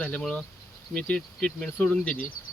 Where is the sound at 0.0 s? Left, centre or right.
Centre.